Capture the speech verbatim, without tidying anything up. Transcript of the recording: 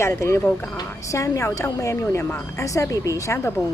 ရတဲ့သတင်းပုဒ်ကရှမ်းမြောက်ကျောက်မဲမြို့နယ်မှာ S S P P ရှမ်းသူပုန်။